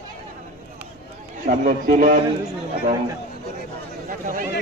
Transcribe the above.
সামনে ছিলেন এবং।